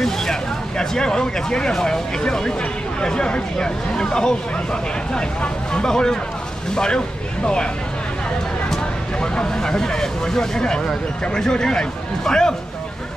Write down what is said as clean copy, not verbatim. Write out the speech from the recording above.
钱啊，也是爱我讲，也是爱你看哦，也是爱钱，也是爱钱啊，200块，200块了，200了，200块啊！食完饭来去来啊，食完小点来，食完小点来，200了。